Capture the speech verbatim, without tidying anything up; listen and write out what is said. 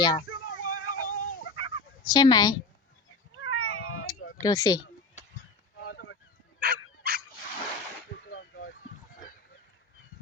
ยว ใช่ไหม ดูสิ